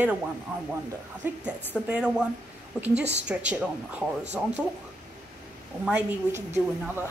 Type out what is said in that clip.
Better one, I wonder. I think that's the better one. We can just stretch it on the horizontal, or maybe we can do another.